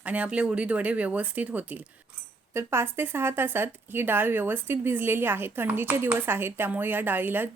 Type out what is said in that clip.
आणि आपले उडीद वडे व्यवस्थित होतील. तर 5 ते 6 तासात ही डाळ व्यवस्थित भिजलेली आहे. थंडीचे दिवस आहेत त्यामुळे या डाळीला